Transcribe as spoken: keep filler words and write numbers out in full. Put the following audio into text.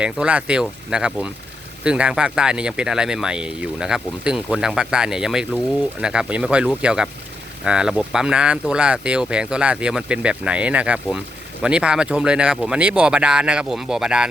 งโซลาร์เซลล์นะครับผมซึ่งทางภาคใต้เนี่ยยังเป็นอะไรใหม่ๆอยู่นะครับผมซึ่งคนทางภาคใต้เนี่ยยังไม่รู้นะครับยังไม่ค่อยรู้เกี่ยวกับ อ่าระบบปั๊มน้ำโซลาร์เซลล์แผงโซลาร์เซลล์มันเป็นแบบไหนนะครับผมวันนี้พามาชมเลยนะครับผมอันนี้บ่อบาดาลนะครับผมบ่อบาดาล